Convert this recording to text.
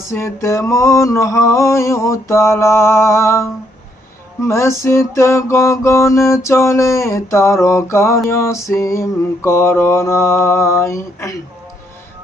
মেসিতে মন হয় উতলা, মেসিতে গগন চলে তারকার অসীম করুণায়।